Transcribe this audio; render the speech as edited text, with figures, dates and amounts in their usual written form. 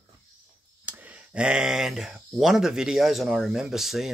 And one of the videos, and I remember seeing